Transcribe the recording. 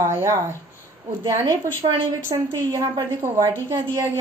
उद्याने पुष्पाणि विकसन्ति, यहाँ पर देखो वाटिका दिया गया।